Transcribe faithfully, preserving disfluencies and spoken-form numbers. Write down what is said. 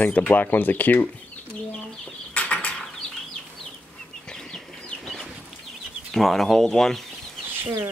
Think the black ones are cute? Yeah. Want to hold one? Sure.